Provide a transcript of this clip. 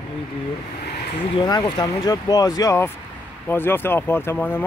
ویدیو نگفتم، اینجا بازیافت آپارتمان.